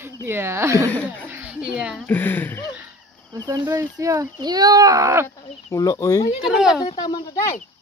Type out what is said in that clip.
Yeah. Yeah. Sunrise, yeah. Yeah. Wala oy. Tara.